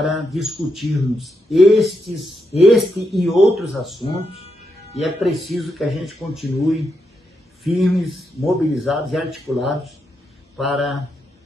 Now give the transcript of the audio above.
Discutirmos este e outros assuntos, e é preciso que a gente continue firmes, mobilizados e articulados para